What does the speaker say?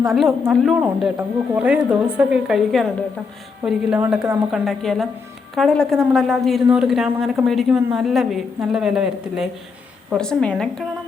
നല്ലോണം ഉണ്ട് കേട്ടോ. നമുക്ക് കുറേ ദിവസമൊക്കെ കഴിക്കാനുണ്ട് കേട്ടോ. 1 കിലോ കൊണ്ടൊക്കെ നമുക്ക് ഉണ്ടാക്കിയാൽ. കടയിലൊക്കെ നമ്മളല്ലാതെ 200 ഗ്രാം അങ്ങനെയൊക്കെ മേടിക്കുമ്പോൾ നല്ല വില വരത്തില്ലേ. കുറച്ച് മെനക്കെടണം.